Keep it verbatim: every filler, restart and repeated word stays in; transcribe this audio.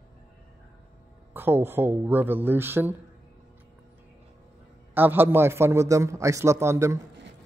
Coho Revolution. I've had my fun with them. I slept on them.